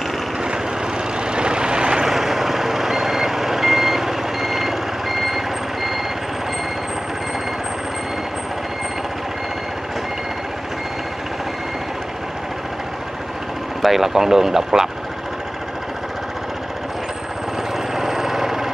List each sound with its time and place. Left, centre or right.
1.3 s vehicle: right
2.0 s reversing beeps: centre
13.8 s speech: centre
17.9 s vehicle: centre